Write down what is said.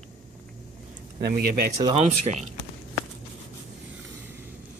And then we get back to the home screen.